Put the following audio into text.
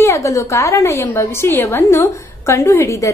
ಆಗಲು ಕಾರಣ ಎಂಬ ವಿಷಯವನ್ನು ಕಂಡುಹಿಡಿದರು.